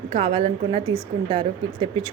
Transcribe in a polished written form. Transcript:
కావాలనుకున్నా తీసుకుంటారు, తెప్పించు.